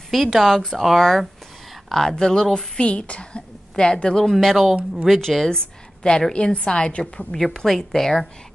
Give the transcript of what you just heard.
Feed dogs are the little feet, that the little metal ridges that are inside your plate there.